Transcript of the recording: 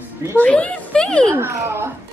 What do you think?